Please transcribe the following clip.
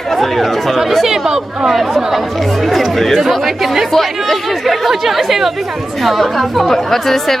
What did they say about? Oh, it doesn't matter. Doesn't work in this What? What do you want to say about Big Hands? No. What did they say?